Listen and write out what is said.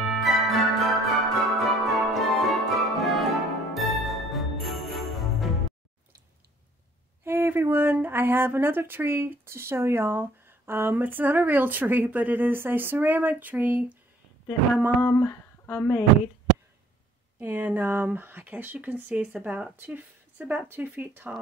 Hey everyone, I have another tree to show y'all. It's not a real tree, but it is a ceramic tree that my mom made. And I guess you can see it's about 2 feet tall.